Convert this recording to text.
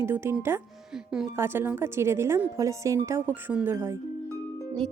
দু তিনটা কাঁচা লঙ্কা চিড়ে দিলাম, ফলে সেন্টটাও খুব সুন্দর হয়।